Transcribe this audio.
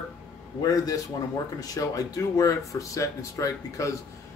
Wear this when I'm working a show. I do wear it for set and strike because